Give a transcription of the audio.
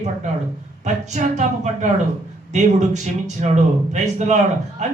పడ్డాడు, పశ్చాత్తాప పడ్డాడు, దేవుడు క్షమించినాడు. Praise the Lord.